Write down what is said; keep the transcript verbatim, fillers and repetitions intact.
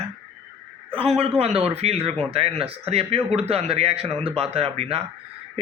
அவங்களுக்கும் அந்த ஒரு ஃபீல் இருக்கும், டயர்ட்னஸ். அது எப்பயோ கொடுத்து அந்த ரியாக்ஷனை வந்து பார்த்தேன் அப்படின்னா.